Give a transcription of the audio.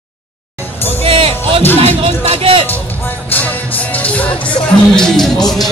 Okay, on time, on target.